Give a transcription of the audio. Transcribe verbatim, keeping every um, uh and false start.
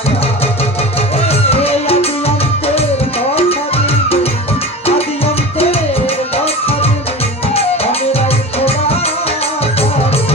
এই আদি অন্তের কথা জেনে, আদি অন্তের কথা জেনে মনে রাখো।